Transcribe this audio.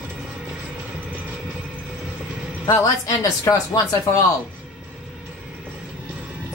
Well, let's end this curse once and for all.